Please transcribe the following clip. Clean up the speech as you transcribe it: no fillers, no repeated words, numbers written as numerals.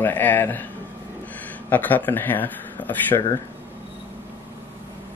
I'm going to add a cup and a half of sugar.